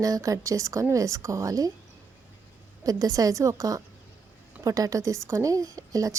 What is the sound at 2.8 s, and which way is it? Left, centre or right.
Speech, right.